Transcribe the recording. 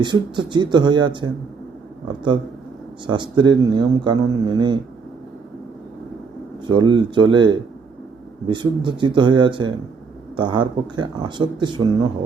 বিশুদ্ধ চিত হইয়াছেন, অর্থাৎ শাস্ত্রের নিয়ম কানুন মেনে চলে বিশুদ্ধ চিত হইয়াছেন, তাহার পক্ষে আসক্তি শূন্য হওয়া।